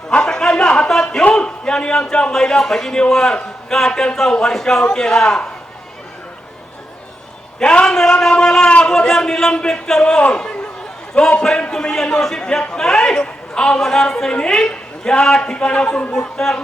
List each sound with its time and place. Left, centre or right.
0.3 s a sound: centre
1.2 s a man's voice: left
7.6 s a man's voice: left
7.9 s a man's voice: centre
10.3 s a sound: centre
11.4 s a man's voice: centre
12.2 s a man's voice: centre